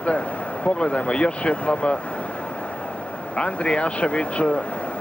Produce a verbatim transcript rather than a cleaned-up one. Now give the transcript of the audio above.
Pogledajmo još jednom. Andrijašević.